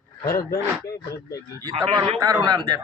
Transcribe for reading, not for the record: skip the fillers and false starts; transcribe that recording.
ભરતભાઈ કે ભરતભાઈ. ઈ તમારું તારું નામ દે.